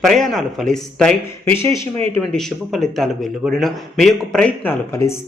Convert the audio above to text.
ప్రయాణాలు ఫలిస్తాయి. విశేషమైనటువంటి శుభ ఫలితాలు వెలువడును. మీ యొక్క ప్రయత్నాలు ఫలిస్తాయి.